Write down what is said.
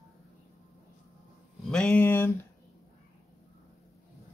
Man.